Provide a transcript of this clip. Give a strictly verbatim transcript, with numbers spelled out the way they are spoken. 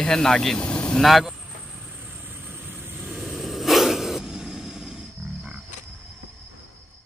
है नागिन। नाग।